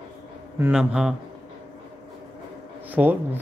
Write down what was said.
Namaha for.